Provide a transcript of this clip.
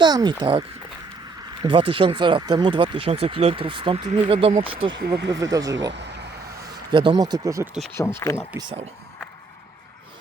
Tak? 2000 lat temu, 2000 kilometrów stąd i nie wiadomo, czy to się w ogóle wydarzyło. Wiadomo tylko, że ktoś książkę napisał.